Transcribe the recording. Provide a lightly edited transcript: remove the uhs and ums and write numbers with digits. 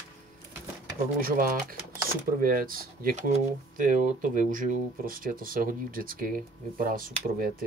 Prodlužovák, super věc, děkuju, tyjo, to využiju, prostě to se hodí vždycky, vypadá super věc.